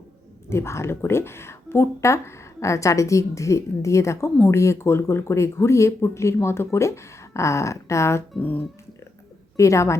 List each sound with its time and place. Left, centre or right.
0.5 s speech: left
8.4 s speech: left
9.6 s speech: left